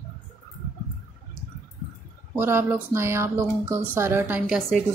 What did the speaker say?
और आप लोग सुनाएं, आप लोगों का सारा टाइम कैसे।